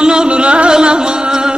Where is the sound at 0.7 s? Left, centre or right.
Right.